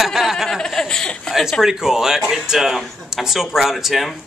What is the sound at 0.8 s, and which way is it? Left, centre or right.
Speech, centre.